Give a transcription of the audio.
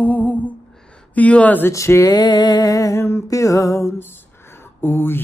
You are the champions.